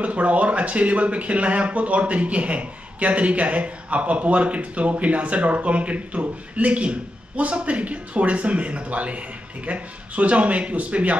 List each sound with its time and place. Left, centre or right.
0.0 s speech: right